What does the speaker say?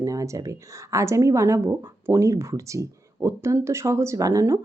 নেওয়া যাবে। আজ আমি বানাবো পনির ভুর্জি। অত্যন্ত সহজ বানানো।